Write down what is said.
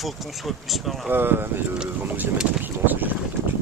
Faut qu'on soit plus par là. Ouais, mais le vent nous y amène tranquillement, c'est juste que tu